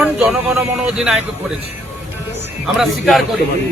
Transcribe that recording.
জনগণমন অধিনায়ক করেছি, আমরা স্বীকার করি।